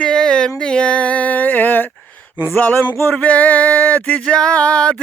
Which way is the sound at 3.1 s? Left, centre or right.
Left.